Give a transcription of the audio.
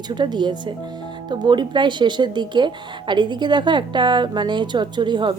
কিছুটা দিয়েছে। তো বড়ি প্রায় শেষের দিকে। আর এদিকে দেখো একটা মানে চচ্চড়ি হবে।